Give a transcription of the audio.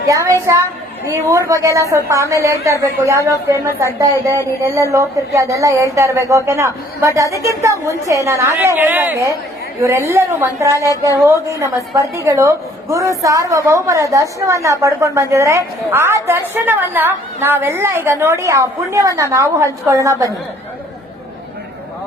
ಯಾಮೇಶ, ಈ ಊರ್ ಬಗ್ಗೆ ಎಲ್ಲ ಸ್ವಲ್ಪ ಆಮೇಲೆ ಹೇಳ್ತಾ ಇರ್ಬೇಕು. ಯಾವ್ಯಾವ ಫೇಮಸ್ ಅಡ್ಡ ಇದೆ, ನೀನೆಲ್ಲೆಲ್ಲಿ ಹೋಗ್ತಿರ್ತೀಯ, ಅದೆಲ್ಲ ಹೇಳ್ತಾ ಇರ್ಬೇಕು, ಓಕೆನಾ? ಬಟ್ ಅದಕ್ಕಿಂತ ಮುಂಚೆ ನಾನು ಆಗ್ಲೇ ಹೇಳ್ದಂಗೆ ಇವರೆಲ್ಲರೂ ಮಂತ್ರಾಲಯಕ್ಕೆ ಹೋಗಿ ನಮ್ಮ ಸ್ಪರ್ಧಿಗಳು ಗುರು ಸಾರ್ವಭೌಮರ ದರ್ಶನವನ್ನ ಪಡ್ಕೊಂಡ್ ಬಂದಿದ್ರೆ, ಆ ದರ್ಶನವನ್ನ ನಾವೆಲ್ಲ ಈಗ ನೋಡಿ ಆ ಪುಣ್ಯವನ್ನ ನಾವು ಹಂಚ್ಕೊಳ್ಳೋಣ ಬನ್ನಿ.